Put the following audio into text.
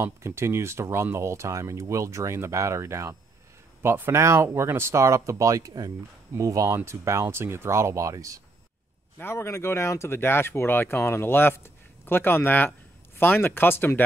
Pump continues to run the whole time and you will drain the battery down. But for now, we're going to start up the bike and move on to balancing your throttle bodies. Now we're going to go down to the dashboard icon on the left, click on that, find the custom